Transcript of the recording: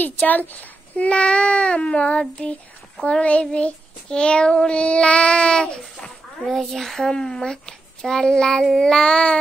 चल नाम भी कोई भी केउला। Muhammad sallallahu.